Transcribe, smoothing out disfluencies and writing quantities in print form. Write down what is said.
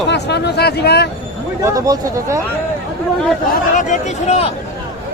কত বলছো চাচা?